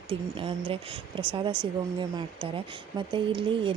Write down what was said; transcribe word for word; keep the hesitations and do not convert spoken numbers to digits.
ತಿನ್ ಅಂದರೆ ಪ್ರಸಾದ ಸಿಗೋಂಗೆ ಮಾಡ್ತಾರೆ. ಮತ್ತು ಇಲ್ಲಿ.